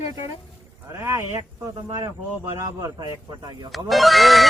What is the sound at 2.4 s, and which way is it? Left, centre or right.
Speech, right.